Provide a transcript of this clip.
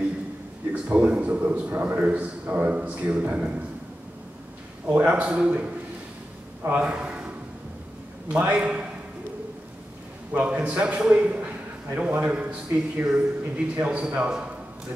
The exponents of those parameters are scale dependent. Oh, absolutely. Well, conceptually, I don't want to speak here in details about the